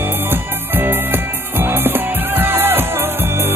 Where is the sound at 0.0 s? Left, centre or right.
Right.